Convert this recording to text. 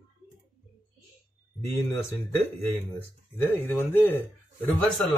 B inverse into A inverse. இது வந்து reversal.